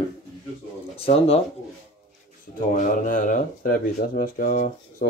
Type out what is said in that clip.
Sen då så tar jag den här träbiten som jag ska såga.